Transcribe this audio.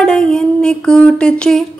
என்னை கூட்டு.